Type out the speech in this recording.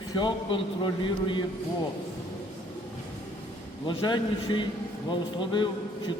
Все контролює Бог. Блаженніший благословив.